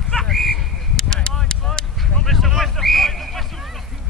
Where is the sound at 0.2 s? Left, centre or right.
Centre.